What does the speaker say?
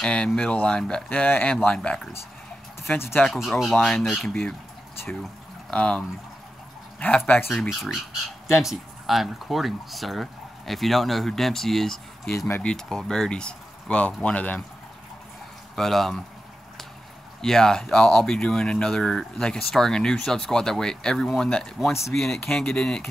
And middle linebacker, and linebackers. Defensive tackles, O-line, there can be 2. Halfbacks are going to be 3. Dempsey, I'm recording, sir. If you don't know who Dempsey is, he is my beautiful birdies. Well, one of them. But, yeah, I'll be doing another, like, starting a new sub-squad. That way everyone that wants to be in it can get in it.